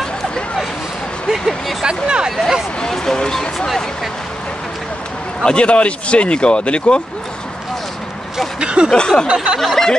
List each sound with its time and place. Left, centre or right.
1.3 s speech: centre
1.9 s speech: right
2.9 s speech: centre
5.4 s speech: left
8.5 s a sound: right
8.9 s speech: left
9.3 s speech: right
9.6 s speech: centre